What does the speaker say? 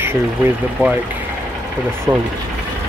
Issue with the bike for the front.